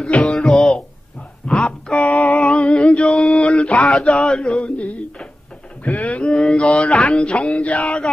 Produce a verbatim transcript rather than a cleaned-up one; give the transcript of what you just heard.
으로 압강정을 다다르니 근거한 정자가.